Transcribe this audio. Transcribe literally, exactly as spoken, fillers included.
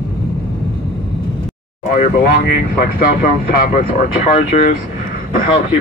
All your belongings like cell phones, tablets, or chargers to help keep